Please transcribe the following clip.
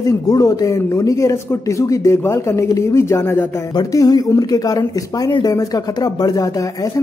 गुण होते हैं। नोनी के रस को टिश्यू की देखभाल करने के लिए भी जाना जाता है। बढ़ती हुई उम्र के कारण स्पाइनल डैमेज का खतरा बढ़ जाता है। ऐसे